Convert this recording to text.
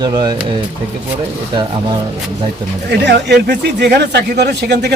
থেকে পরে এটা আমার দায়িত্বের মধ্যে। এটা এলপিসি যেখানে চাকরি করে সেখান থেকে।